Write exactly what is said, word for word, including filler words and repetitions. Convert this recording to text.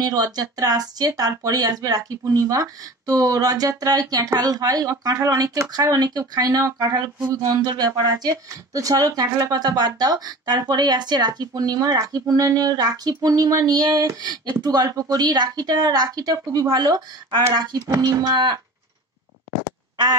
রথযাত্রা আসছে, তারপরেই আসবে রাখি পূর্ণিমা। তো রথযাত্রায় কাঁঠাল হয়, কাঁঠাল অনেকে খায়, অনেকে খায় না, কাঁঠাল খুবই গন্ধর ব্যাপার আছে। তো চলো কাঁঠালের কথা বাদ দাও, তারপরেই আসছে রাখি পূর্ণিমা। রাখি পূর্ণিমা রাখি পূর্ণিমা নিয়ে একটু গল্প করি। রাখিটা রাখিটা খুবই ভালো। আর রাখি পূর্ণিমা। আর।